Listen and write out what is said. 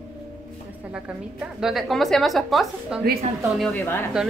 Esta es la camita. ¿Cómo se llama su esposo? Luis Antonio Guevara. Don